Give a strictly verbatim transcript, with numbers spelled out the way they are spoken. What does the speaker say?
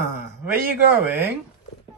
Where you going?